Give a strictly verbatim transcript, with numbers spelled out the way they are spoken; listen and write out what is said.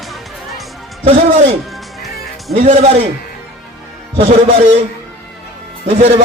শ্বশুর বাড়ি, নিজের বাড়ি, শ্বশুর বাড়ি, নিজের।